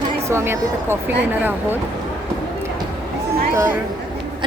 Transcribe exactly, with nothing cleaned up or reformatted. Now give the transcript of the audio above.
So आम्ही आता इथं कॉफी घेणार आहोत. तर.